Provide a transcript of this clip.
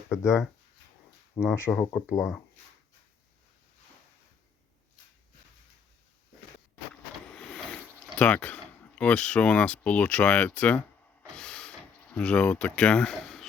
ПД нашого котла. Так, ось що у нас виходить. Вже отаке.